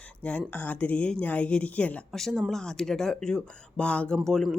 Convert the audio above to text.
ഞാൻ ആതിരയെ ന്യായീകരിക്കുകയല്ല, പക്ഷെ നമ്മൾ ആതിരയുടെ ഒരു ഭാഗം പോലും.